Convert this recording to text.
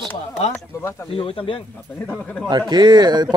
¿Ah? Sí, hoy también. Aquí.